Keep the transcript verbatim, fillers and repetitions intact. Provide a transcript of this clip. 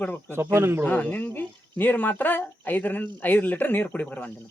ಬಿಡ್ಬೇಕು. ಸೊಪ್ಪ ನುಂಗ್ ಬಿಡ್ಬೋದು. ಹಾ, ನುಂಗಿ ನೀರ್ ಮಾತ್ರ ಐದರಿಂದ ಐದು ಲೀಟರ್ ನೀರ್ ಕುಡಿಬೇಕ್ರಿ ಒಂದಿನ.